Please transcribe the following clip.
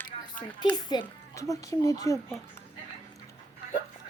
Pissin. Dur bakayım ne diyor bu?